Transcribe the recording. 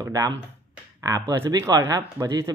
ดำเปิดสวิตช์ก่อนครับเปิดที่